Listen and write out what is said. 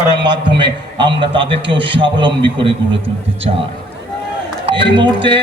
করার মাধ্যমে আমরা তাদেরকেও স্বাবলম্বী করে গড়ে তুলতে চাই। এই মুহূর্তে।